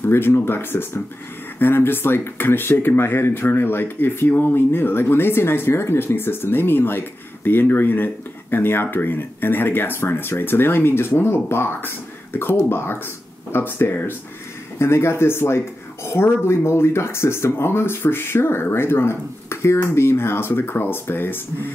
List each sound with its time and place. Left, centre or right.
0.0 s speech: left